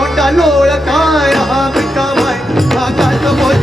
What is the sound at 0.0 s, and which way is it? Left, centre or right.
Music, centre.